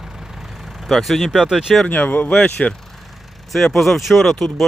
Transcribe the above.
Так, сьогодні 5 червня, вечір. Це я позавчора тут.